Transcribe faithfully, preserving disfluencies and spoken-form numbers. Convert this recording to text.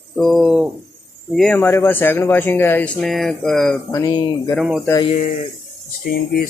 तो ये हमारे पास सेकंड वॉशिंग है, इसमें पानी गर्म होता है, ये स्टीम की।